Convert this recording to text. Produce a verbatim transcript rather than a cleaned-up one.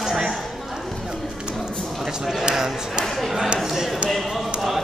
We'll get to look at the hand.